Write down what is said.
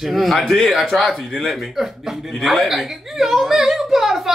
I did. I tried to. You didn't let me. You didn't let me. You old man, you can pull out a